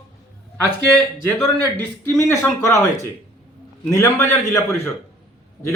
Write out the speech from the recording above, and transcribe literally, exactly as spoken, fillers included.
আজকে যে ধরনের ডিসক্রিমিনেশন করা হয়েছে নিলামবাজার জেলা পরিষদ।